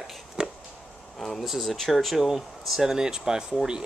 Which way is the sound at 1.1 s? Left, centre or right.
Centre.